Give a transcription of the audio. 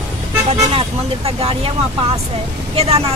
बद्रीनाथ मंदिर तक गाड़ी है, वहाँ पास है। केदारनाथ।